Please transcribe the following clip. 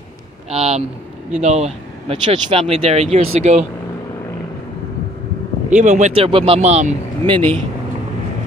You know, my church family there years ago. Even went there with my mom, Minnie.